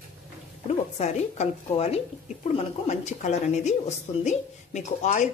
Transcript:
ఇప్పుడు ఒకసారి కలుపుకోవాలి. ఇప్పుడు మనకు మంచి కలర్ అనేది వస్తుంది. మీకు ఆయిల్.